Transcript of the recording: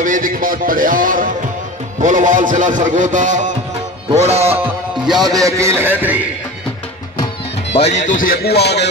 जावेद इकबाल पड़ियार, भोलवाल जिला सरगोधा, घोड़ा याद अकील हैदरी। भाई जी तुसी अगू आ गए।